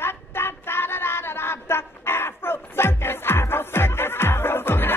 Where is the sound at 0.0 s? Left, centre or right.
Left.